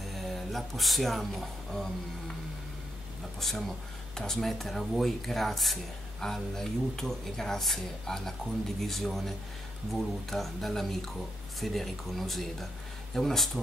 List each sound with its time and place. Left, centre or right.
0.1 s speech: centre
3.3 s speech: centre